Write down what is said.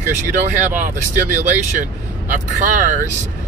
Because you don't have all the stimulation of cars.